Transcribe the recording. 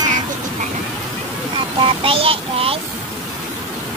Ada peyek guys.